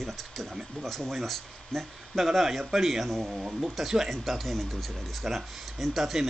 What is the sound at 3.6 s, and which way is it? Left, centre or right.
Speech, centre.